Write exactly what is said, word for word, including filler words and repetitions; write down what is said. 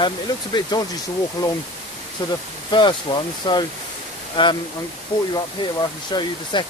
Um, it looks a bit dodgy to walk along to the first one, so um, I brought you up here where I can show you the second.